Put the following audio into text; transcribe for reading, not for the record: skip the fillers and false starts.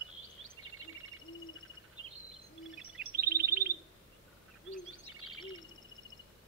(no speech)